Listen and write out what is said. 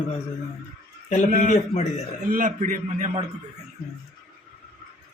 ಎಲ್ಲ PDF ಮಾಡಿದ್ದಾರೆ. ಎಲ್ಲ PDF ಮನೆ ಮಾಡ್ಕೋಬೇಕಲ್ಲ.